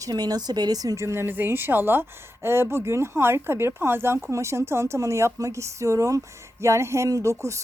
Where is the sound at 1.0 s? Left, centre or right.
Right.